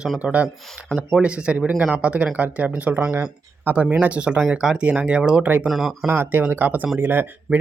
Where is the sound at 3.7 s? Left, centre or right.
Right.